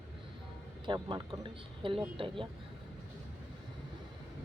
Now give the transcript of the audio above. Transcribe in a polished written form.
Cab ಮಾಡ್ಕೊಂಡು. ಎಲ್ಲಿ ಹೋಗ್ತಾ ಇದೆಯಾ?